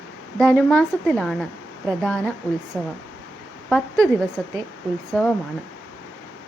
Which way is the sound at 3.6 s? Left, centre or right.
Centre.